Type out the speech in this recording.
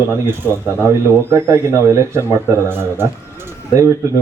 ನನಗಿಷ್ಟು ಅಂತ. ನಾವಿಲ್ಲಿ ಒಗ್ಗಟ್ಟಾಗಿ ನಾವು ಎಲೆಕ್ಷನ್ ಮಾಡ್ತಾ ಇರೋದು ಅಣ್ಣ ಇವಾಗ. ದಯವಿಟ್ಟು ನೀವು.